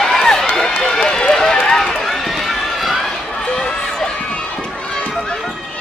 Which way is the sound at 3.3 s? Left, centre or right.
Left.